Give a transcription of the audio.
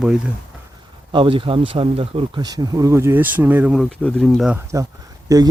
보여줘요. 아버지 감사합니다. 거룩하신 우리 구주 예수님의 이름으로 기도드립니다. 자, 여기.